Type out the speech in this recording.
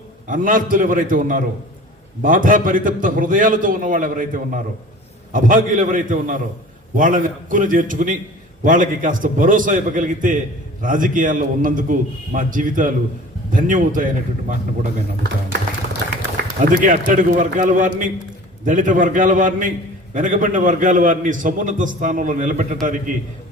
అన్నార్తులు ఎవరైతే ఉన్నారో, బాధా పరితప్త హృదయాలతో ఉన్న వాళ్ళు ఎవరైతే ఉన్నారో, అభాగ్యులు ఎవరైతే ఉన్నారో వాళ్ళని హక్కును చేర్చుకుని వాళ్ళకి కాస్త భరోసా ఇవ్వగలిగితే రాజకీయాల్లో ఉన్నందుకు మా జీవితాలు ధన్యమవుతాయనేటువంటి మాటను కూడా మేము నమ్ముతా ఉంటాం. అందుకే అట్టడుగు వర్గాల వారిని, దళిత వర్గాల వారిని, వెనకబడిన వర్గాల వారిని సమున్నత స్థానంలో నిలబెట్టడానికి.